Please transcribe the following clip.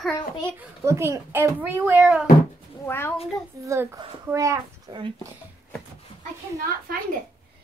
Currently looking everywhere around the craft room. I cannot find it.